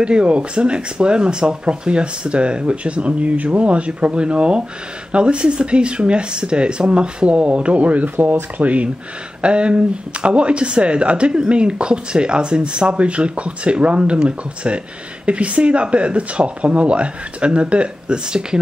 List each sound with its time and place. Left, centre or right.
0.0 s speech: right
8.2 s speech: right
8.6 s speech: right
9.4 s speech: right